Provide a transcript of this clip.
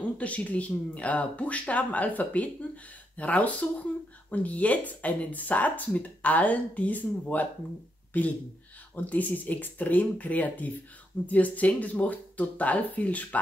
Unterschiedlichen Buchstaben, Alphabeten raussuchen und jetzt einen Satz mit allen diesen Worten bilden. Und das ist extrem kreativ. Und du wirst sehen, das macht total viel Spaß.